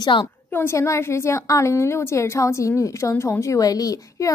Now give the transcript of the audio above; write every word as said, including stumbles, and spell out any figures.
象。用前段时间二零零六届超级女声重聚为例，艺人。